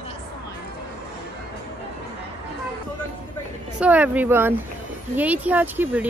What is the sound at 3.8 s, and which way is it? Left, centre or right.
A woman's voice, centre.